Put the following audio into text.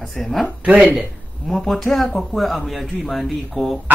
Akasema, Twende. Mwapotea kwa kuwa hamyajui maandiko.